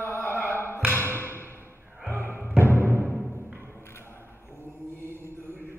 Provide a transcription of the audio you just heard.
알았더니 못난 본인들.